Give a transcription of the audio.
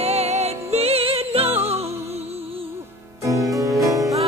Me know.